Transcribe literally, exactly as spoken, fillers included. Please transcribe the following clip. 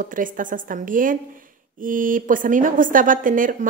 Tres tazas también. Y pues a mí me gustaba tener